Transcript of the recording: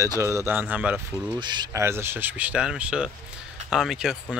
اجاره دادن، هم برای فروش ارزشش بیشتر می‌شه. هم که خونه.